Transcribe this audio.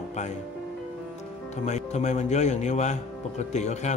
ไป ทำไมมันเยอะอย่างนี้วะ ปกติก็แค่